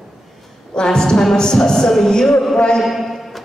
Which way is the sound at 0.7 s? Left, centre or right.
Centre.